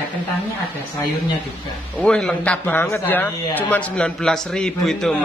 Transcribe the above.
Kentangnya, ada sayurnya juga. Wih, lengkap banget ya. Iya. Cuman 19.000 itu.